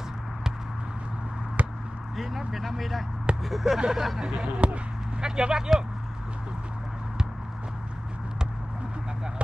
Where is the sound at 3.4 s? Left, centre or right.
Centre.